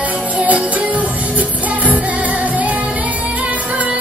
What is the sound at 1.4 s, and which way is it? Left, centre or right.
Music, right.